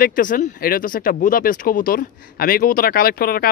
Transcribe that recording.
দেখতেছেন এটা হচ্ছে একটা বুদাপেস্ট কবুতর। আমি এই কবুতরটা কালেক্ট করার কারণ